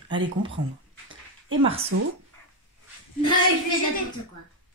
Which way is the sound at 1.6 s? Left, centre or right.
Centre.